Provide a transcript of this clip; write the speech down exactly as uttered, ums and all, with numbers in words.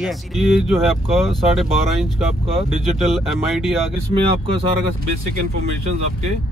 ये जो है आपका साढ़े बारह इंच का आपका digital M I D आ गया। इसमें आपका सारा का बेसिक इन्फॉर्मेशन आपके।